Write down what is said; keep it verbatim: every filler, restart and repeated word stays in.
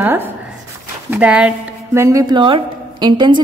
That when we plot intensity.